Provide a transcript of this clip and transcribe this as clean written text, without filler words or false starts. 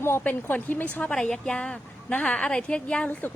โมเป็นคนที่ไม่ชอบอะไรยากๆนะคะ อะไรที่ยากๆรู้สึก